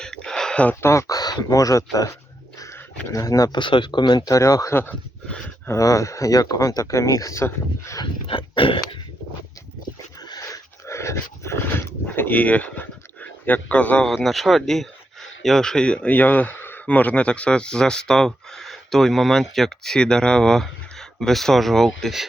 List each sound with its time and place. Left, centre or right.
0.0 s a sound: centre
0.8 s speech: left
3.5 s speech: left
4.2 s speech: left
4.7 s speech: left
5.7 s speech: left
10.2 s dog: left
10.8 s speech: left; by 14.1 s centre
14.3 s speech: centre